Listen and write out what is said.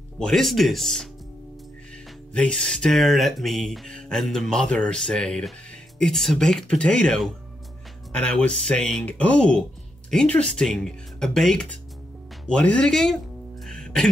What is this? They stared at me and the mother said, "It's a baked potato." And I was saying, "Oh, interesting, a baked, what is it again?" And